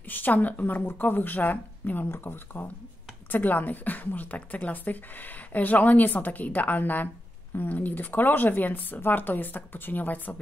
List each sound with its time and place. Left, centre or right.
0.1 s a woman's voice: left